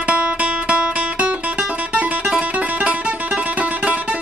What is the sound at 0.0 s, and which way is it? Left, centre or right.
Music, right.